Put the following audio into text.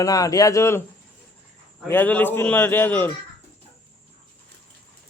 না রিয়াজুল, রিয়াজুল স্পিন মারো রিয়াজুল।